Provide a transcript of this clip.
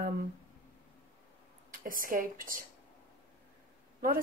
escaped, not